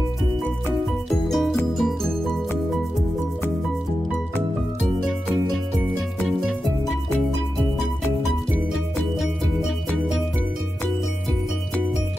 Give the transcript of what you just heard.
(no speech)